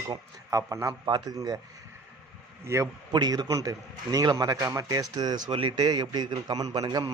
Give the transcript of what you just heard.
இருக்கும். அப்போனா பார்த்துக்குங்க எப்படி இருக்குன்ட்டு. நீங்களும் மறக்காமல் டேஸ்ட்டு சொல்லிவிட்டு எப்படி இருக்குன்னு கமெண்ட் பண்ணுங்கள்.